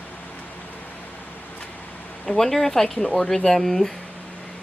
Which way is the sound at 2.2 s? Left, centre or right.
Centre.